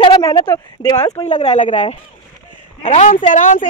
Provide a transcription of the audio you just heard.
ज़्यादा मेहनत तो देवांश को ही लग रहा है। आराम से आराम से।